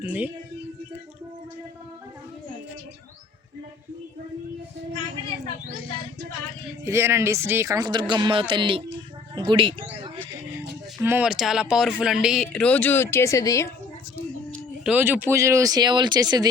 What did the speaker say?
ఉంది. ఇదేనండి శ్రీ కనకదుర్గమ్మ తల్లి గుడి. అమ్మవారు చాలా పవర్ఫుల్ అండి. రోజు చేసేది, రోజు పూజలు సేవలు చేసేది.